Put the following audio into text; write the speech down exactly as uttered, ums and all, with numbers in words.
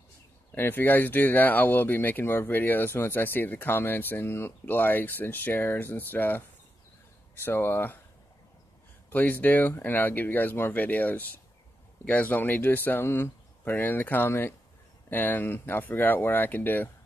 And if you guys do that, I will be making more videos once I see the comments and likes and shares and stuff. So, uh, please do, and I'll give you guys more videos. You guys want me to do something, put it in the comment, and I'll figure out what I can do.